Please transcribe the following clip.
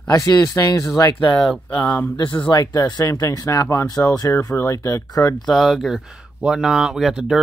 I see these things as like the, this is like the same thing Snap-on sells here for like the Krud Thug or whatnot. We got the